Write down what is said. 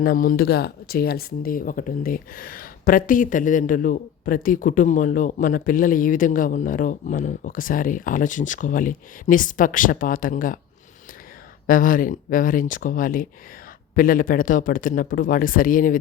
ముందుగా చేయాల్సింది ఒకటి ఉంది. ప్రతి తల్లిదండ్రులు, ప్రతి కుటుంబంలో మన పిల్లలు ఏ విధంగా ఉన్నారో మనం ఒకసారి ఆలోచించుకోవాలి. నిష్పక్షపాతంగా వ్యవహరించుకోవాలి. పిల్లలు పెడతోవ పడుతున్నప్పుడు వాడికి సరైన.